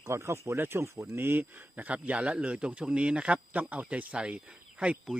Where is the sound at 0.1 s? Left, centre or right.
Right.